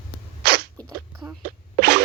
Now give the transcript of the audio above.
Bir dakika.